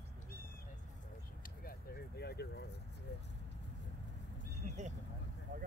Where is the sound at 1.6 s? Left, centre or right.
Left.